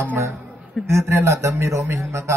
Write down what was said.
Ketrela dami romi hinmaka.